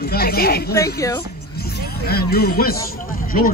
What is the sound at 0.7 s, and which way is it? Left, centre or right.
Speech, centre.